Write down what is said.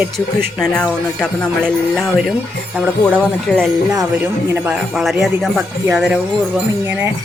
വിചാരിച്ചു കൃഷ്ണനാവുന്നിട്ട്. അപ്പോൾ നമ്മളെല്ലാവരും നമ്മുടെ കൂടെ വന്നിട്ടുള്ള എല്ലാവരും ഇങ്ങനെ വളരെയധികം ഭക്തിയാദരപൂർവ്വം ഇങ്ങനെ.